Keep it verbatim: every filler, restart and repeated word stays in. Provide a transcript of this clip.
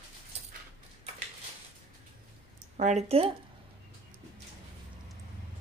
அடுத்து.